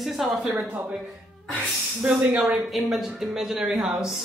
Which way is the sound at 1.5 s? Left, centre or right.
Right.